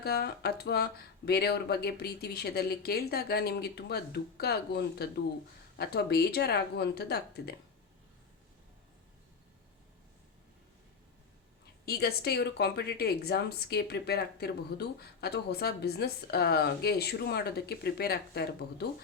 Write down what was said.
ಅಥವಾ ಬೇರೆಯವ್ರ ಬಗ್ಗೆ ಪ್ರೀತಿ ವಿಷಯದಲ್ಲಿ ಕೇಳಿದಾಗ ನಿಮಗೆ ತುಂಬ ದುಃಖ ಆಗುವಂಥದ್ದು ಅಥವಾ ಬೇಜಾರಾಗುವಂಥದ್ದು ಆಗ್ತಿದೆ. ಈಗಷ್ಟೇ ಇವರು ಕಾಂಪಿಟೇಟಿವ್ ಎಕ್ಸಾಮ್ಸ್ಗೆ ಪ್ರಿಪೇರ್ ಆಗ್ತಿರಬಹುದು ಅಥವಾ ಹೊಸ ಬಿಸ್ನೆಸ್ಗೆ ಶುರು ಮಾಡೋದಕ್ಕೆ ಪ್ರಿಪೇರ್ ಆಗ್ತಾ ಇರಬಹುದು.